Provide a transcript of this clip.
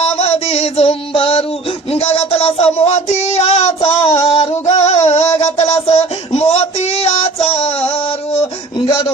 मधी झुंबरू, घातलास मोतियाचा रू ग, घातलास मोतियाचा रू.